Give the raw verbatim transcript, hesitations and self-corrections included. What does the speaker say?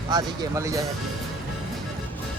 આ જગ્યાએ મળી જાય.